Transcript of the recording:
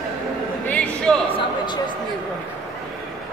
И еще. Самый честный игрок.